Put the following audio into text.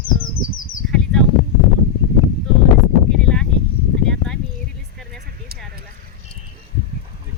खाली जाऊन उतरून तो रेस्क्यू केलेला आहे आणि आता आम्ही रिलीज करण्यासाठी इथे आलेलो आहे.